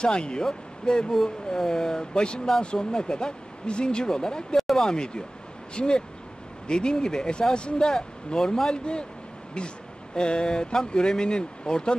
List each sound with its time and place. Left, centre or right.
0.0 s speech: left
1.1 s speech: centre; by 7.9 s left
8.4 s a man's voice: centre
8.7 s speech: left